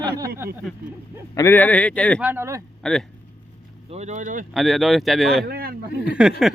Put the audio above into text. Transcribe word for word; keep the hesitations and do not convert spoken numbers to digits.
เอาดิเอาดิใจดิ พันเอาเลย เอาดิ โดยโดยโดย เอาดิโดยใจดิ แล่นมา